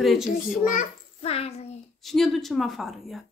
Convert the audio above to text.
Trece ziua. Afară. Și ne ducem afară, iată.